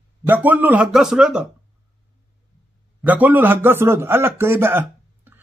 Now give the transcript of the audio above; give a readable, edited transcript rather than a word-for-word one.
ده كله الهجاص رضا، ده كله الهجاص رضا. قال لك إيه بقى؟